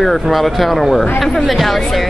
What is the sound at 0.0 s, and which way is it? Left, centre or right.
Speech, centre.